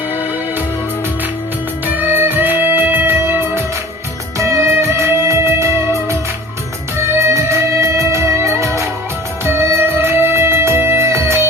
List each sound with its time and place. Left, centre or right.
1.9 s music: right